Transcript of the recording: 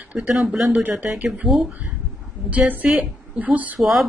तो इतना बुलंद हो जाता है कि वो जैसे वो सवाब।